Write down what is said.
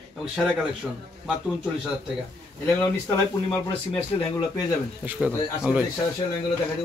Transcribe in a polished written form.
এবং সেরা কালেকশন, মাত্র 39,000 টাকা। এই লেহেঙ্গাগুলো নিচতলায় পূর্ণিমার পরে সিমে আসলে লেহেঙ্গাগুলো পেয়ে যাবেন। শেষ করে দাও। আজকে সেরা সেরা লেহেঙ্গাগুলো দেখা।